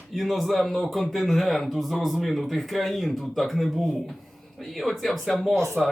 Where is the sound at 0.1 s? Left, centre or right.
Centre.